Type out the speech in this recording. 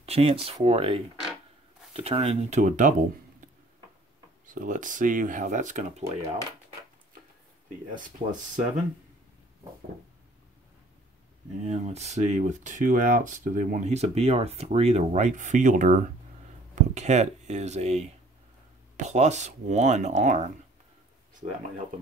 Chance for a to turn it into a double. So let's see how that's going to play out. The S plus 7. And let's see, with 2 outs, do they want? He's a BR3, the right fielder. Poquette is a +1 arm. So that might help him.